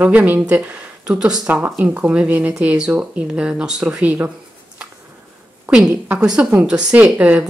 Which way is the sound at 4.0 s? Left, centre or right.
Right.